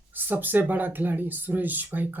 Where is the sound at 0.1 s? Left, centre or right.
Right.